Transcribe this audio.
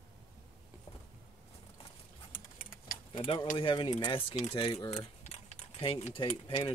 I don't really have any masking tape or painter's